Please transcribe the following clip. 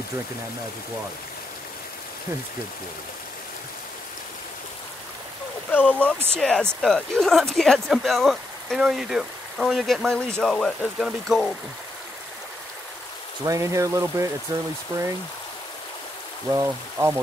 Drinking that magic water. It's good for you. Oh, Bella loves Shasta. You love Shasta, Bella. I know you do. Oh, you're getting my leash all wet. It's going to be cold. It's raining here a little bit. It's early spring. Well, almost.